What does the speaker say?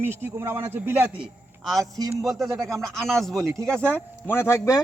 মিষ্টি কুমড়া মানে হচ্ছে বিলাতি, আর সিম বলতে যেটাকে আমরা আনাজ বলি, ঠিক আছে, মনে থাকবে।